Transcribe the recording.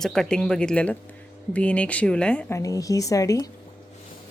Cutting बघितलेलं, V neck शिवलं आहे आणि ही साडी.